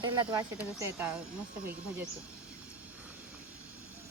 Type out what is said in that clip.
हॉटेलात वास येता तसं येता मस्तपैकी भज्याचं.